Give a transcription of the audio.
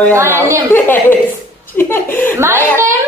My name. Yes. My name?